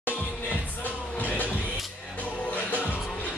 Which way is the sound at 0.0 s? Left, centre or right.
Left.